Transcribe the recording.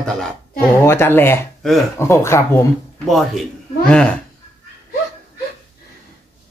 ตลาด โอ้ อาจารย์แหล่ เออ โอ้ ครับผม บ่เห็น เออ